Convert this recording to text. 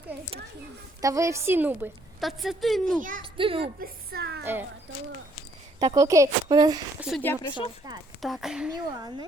Та ви всі нуби. Та це ти ну. Ти ну. Написала. Так, окей. Вона Суддя прийшов? Так. Так. Мілани.